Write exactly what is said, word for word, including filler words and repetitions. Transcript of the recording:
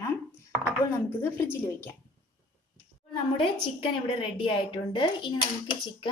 അപ്പോൾ നമുക്കിത് ഫ്രിഡ്ജിൽ വയ്ക്കാം. അപ്പോൾ നമ്മുടെ ചിക്കൻ ഇവിടെ റെഡി ആയിട്ടുണ്ട്. ഇനി നമുക്ക് ചിക്കൻ